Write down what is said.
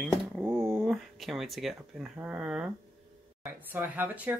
Ooh, can't wait to get up in her. All right, so I have a chair.